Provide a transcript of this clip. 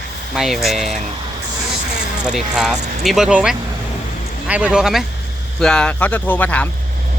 ไม่แพง สวัสดีครับ มีเบอร์โทรไหม ให้เบอร์โทรเขาไหมเผื่อเขาจะโทรมาถาม